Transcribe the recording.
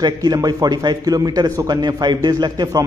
Track की लंबाई 45 kilometre, इसको करने में 5 डेज लगते हैं। फ्रॉम।